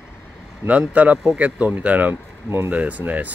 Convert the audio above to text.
なんたらポケットみたいなもんでですね。